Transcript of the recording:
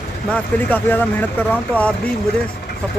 मैं आपके लिए काफ़ी ज़्यादा मेहनत कर रहा हूँ, तो आप भी मुझे सपोर्ट।